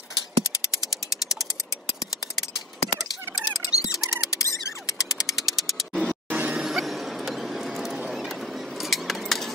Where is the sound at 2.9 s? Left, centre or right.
Centre.